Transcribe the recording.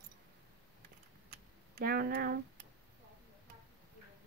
Down now.